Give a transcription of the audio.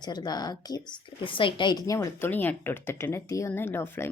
ചെറുതാക്കി സ്ലൈസായിട്ട് അരിഞ്ഞ വെളുത്തുള്ളി ഞാൻ ഇട്ട് കൊടുത്തിട്ടുണ്ട്. തീ ഒന്ന് ലോ ഫ്ലെയിം.